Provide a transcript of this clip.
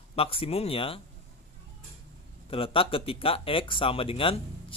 Maksimumnya terletak ketika X sama dengan